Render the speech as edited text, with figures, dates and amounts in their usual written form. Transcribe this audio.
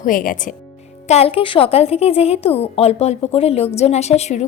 হয়ে গেছে। কালকে সকাল থেকে যেহেতু অল্প অল্প করে লোকজন আসা শুরু।